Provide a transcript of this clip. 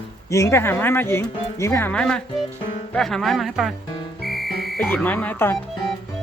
หญิงไปหาไม้มาหญิง หญิงไปหาไม้มา ไปหาไม้มาให้ตา ไปหยิบไม้มาให้ตา